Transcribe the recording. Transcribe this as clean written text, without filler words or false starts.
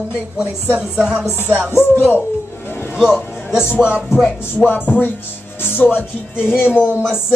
187's a homicide. Let's go. Look, that's why I practice, why I preach. So I keep the hammer on myself.